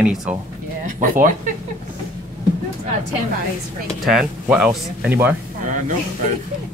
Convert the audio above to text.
So Yeah. What for? 10, please, for me. 10. What else? Any more? No.